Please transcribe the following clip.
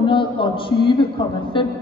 220,5.